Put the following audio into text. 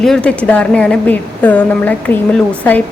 വലിയൊരു തെറ്റിദ്ധാരണയാണ് നമ്മളെ ക്രീം ലൂസായി.